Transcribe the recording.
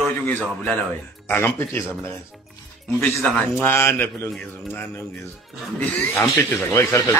Ukuthi ungizwa ngabulala wena. Angampitshisa mina kahle. Umpitshisa ngani? Mncane phela ungizwe, mncane ungizwe. Ampitshisa ngoba ngihlala.